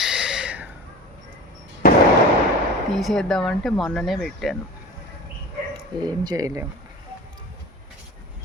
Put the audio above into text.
తీసేద్దామంటే మొన్ననే పెట్టాను, ఏం చేయలేము.